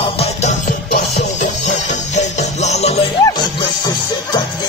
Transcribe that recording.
Давай танцуй, пошел. Эй, ла-ла-лей, вместе все так.